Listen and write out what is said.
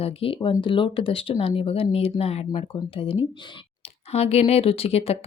ಹಾಗಾಗಿ ಒಂದು ಲೋಟದಷ್ಟು ನಾನಿವಾಗ ನೀರನ್ನ ಆ್ಯಡ್ ಮಾಡ್ಕೊತಾ ಇದ್ದೀನಿ. ಹಾಗೆಯೇ ರುಚಿಗೆ ತಕ್ಕ.